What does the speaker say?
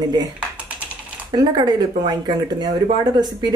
ഇല്ലേ, എല്ലാ കടയിലും ഇപ്പം വാങ്ങിക്കാൻ കിട്ടുന്ന ഒരുപാട് റെസിപ്പിയിൽ.